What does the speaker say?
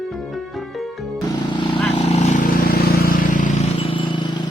Mas.